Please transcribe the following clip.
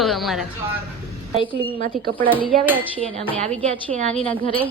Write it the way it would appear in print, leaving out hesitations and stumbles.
અમારા સાયકલિંગમાંથી કપડાં લઈ આવ્યા છીએ અને અમે આવી ગયા છીએ નાનીના ઘરે.